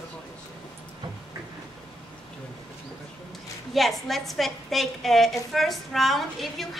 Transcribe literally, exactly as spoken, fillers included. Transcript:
Yes, let's take a, a first round. If you